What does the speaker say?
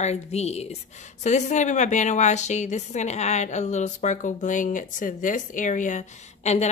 Are these. So this is going to be my banner washi. This is going to add a little sparkle bling to this area. And then